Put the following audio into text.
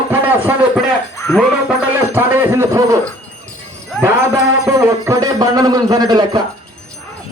ఒక్కడే వస్తుంది. ఇప్పుడే మూడో పంటలే స్టార్ట్ చేసింది పోగు. దాదాపు ఒక్కటే బండను గుంజుతున్నట్టు లెక్క.